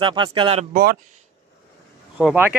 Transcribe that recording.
Запаска lar bor. Xo'p, aka.